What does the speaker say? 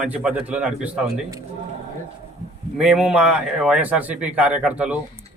మంచి పద్ధతిలో నడిపిస్తూ ఉంది. మేము మా వైఎస్ఆర్సీపీ కార్యకర్తలు.